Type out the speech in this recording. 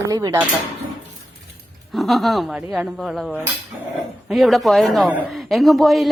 കിളി വിടാത്ത മടി കാണുമ്പോ ഉള്ള എവിടെ പോയെന്നോ? എങ്ങും പോയില്ല.